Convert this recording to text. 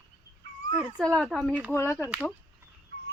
तर चला, आता आम्ही हे गोळा करतो.